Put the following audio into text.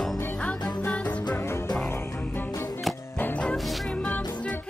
How the plants grow. And every monster.